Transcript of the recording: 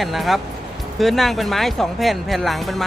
นะครับ พื้นนั่งเป็นไม้2แผ่นแผ่นหลังเป็นไม้